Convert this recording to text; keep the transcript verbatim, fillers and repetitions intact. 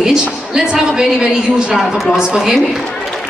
Let's have a very, very huge round of applause for him.